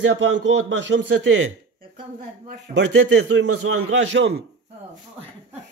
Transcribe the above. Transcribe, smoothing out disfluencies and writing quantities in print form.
Po ankohet ma shumë se ti. Se kam dhe më shumë. Bërtet e thuj mos u anko shumë. Po.